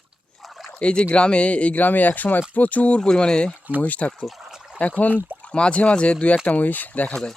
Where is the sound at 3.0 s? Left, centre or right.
Centre.